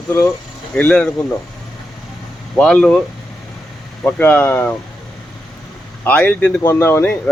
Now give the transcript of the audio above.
వెళ్ళారనుకుందాం. వాళ్ళు ఒక ఆయిల్ టిన్ కొందామని.